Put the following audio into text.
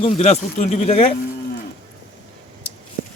দিনাজপুর 20 থেকে।